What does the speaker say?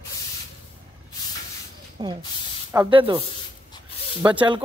अब दे दो बचल।